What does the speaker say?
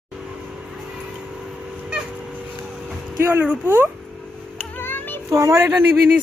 কি হলো রূপু? তো আমার এটা নিবি নি?